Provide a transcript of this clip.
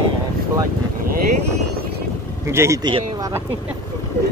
ផ្លាច់ និយាយទៀត។ បាទ។